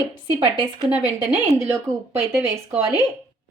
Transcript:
Mixie పట్టేసుకున్న వెంటనే ఇందులోకి ఉప్పు అయితే వేసుకోవాలి.